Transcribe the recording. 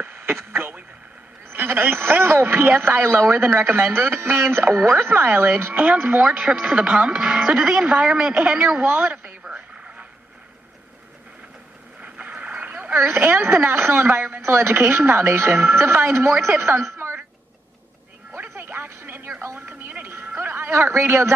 It's going. Even a single PSI lower than recommended means worse mileage and more trips to the pump. So do the environment and your wallet a favor. Radio Earth and the National Environmental Education Foundation. To find more tips on smarter or to take action in your own community, go to iHeartRadio.